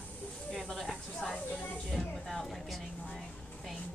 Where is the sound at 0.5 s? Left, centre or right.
Centre.